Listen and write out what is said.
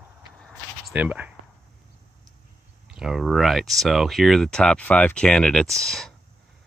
Stand by. All right, so here are the top 5 candidates.